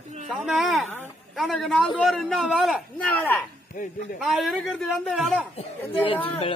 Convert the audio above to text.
சாமி, எனக்கு நாள்தோறும் என்ன வேலை? என்ன வேலை? நான் இருக்கிறது எந்த இடம்? எந்த இடம்?